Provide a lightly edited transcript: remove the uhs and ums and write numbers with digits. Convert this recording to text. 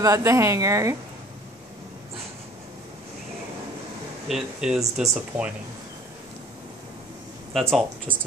About the hanger. It is disappointing. That's all. Just